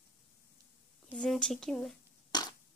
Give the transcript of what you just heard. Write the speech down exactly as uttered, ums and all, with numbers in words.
Yüzünü çekeyim mi?